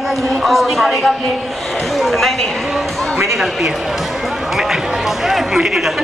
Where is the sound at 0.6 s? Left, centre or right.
Centre.